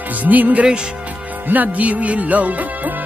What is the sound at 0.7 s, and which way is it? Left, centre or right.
Speech, right.